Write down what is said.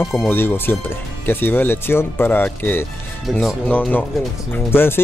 Como digo siempre, que sirva de lección para que no. Pues sí.